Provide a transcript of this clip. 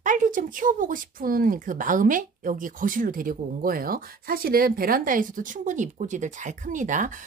빨리 좀 키워보고 싶은 그 마음에 여기 거실로 데리고 온 거예요. 사실은 베란다에서도 충분히 잎꽂이들 잘 큽니다.